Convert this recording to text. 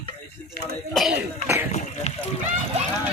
पैसे तुम्हाला एक.